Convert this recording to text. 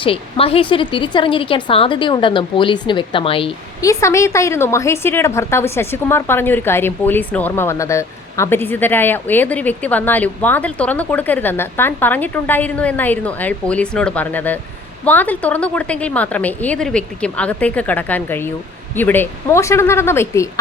പക്ഷേ മഹേശ്വരി തിരിച്ചറിഞ്ഞിരിക്കാൻ സാധ്യതയുണ്ടെന്നും പോലീസിന് വ്യക്തമായി. ഈ സമയത്തായിരുന്നു മഹേശ്വരിയുടെ ഭർത്താവ് ശശികുമാർ പറഞ്ഞൊരു കാര്യം പോലീസിന് ഓർമ്മ വന്നത്. അപരിചിതരായ ഏതൊരു വ്യക്തി വന്നാലും വാതിൽ തുറന്നു കൊടുക്കരുതെന്ന് താൻ പറഞ്ഞിട്ടുണ്ടായിരുന്നു എന്നായിരുന്നു അയാൾ പോലീസിനോട് പറഞ്ഞത്. വാതിൽ തുറന്നു കൊടുത്തെങ്കിൽ മാത്രമേ ഏതൊരു വ്യക്തിക്കും അകത്തേക്ക് കടക്കാൻ കഴിയൂ. ഇവിടെ മോഷണം നടന്ന വ്യക്തി